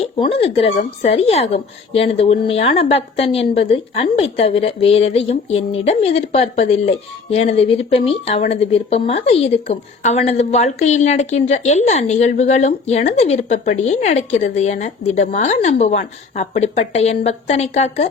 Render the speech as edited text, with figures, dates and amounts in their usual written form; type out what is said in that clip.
உனது கிரகம் சரியாகும். எனது உண்மையான பக்தன் என்பது அன்பை தவிர வேறெதையும் என்னிடம் எதிர்பார்ப்பதில்லை. எனது விருப்பமே அவனது விருப்பமாக இருக்கும். அவனது வாழ்க்கையில் நடக்கின்ற எல்லா நிகழ்வுகளும் எனது விருப்பப்படியே நடக்கிறது என திடமாக நம்புவான். அப்படிப்பட்ட என் பக்தனை காக்க